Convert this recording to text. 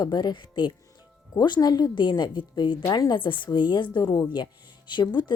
Берегти. Кожна людина відповідальна за своє здоров'я. Щоб бути